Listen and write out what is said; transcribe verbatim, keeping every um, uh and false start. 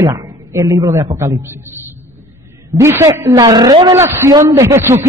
El libro de Apocalipsis. Dice la revelación de Jesucristo.